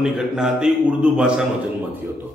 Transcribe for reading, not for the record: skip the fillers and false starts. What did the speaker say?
ઘટના હતી, ઉર્દુ ભાષાનો જન્મ થયો હતો.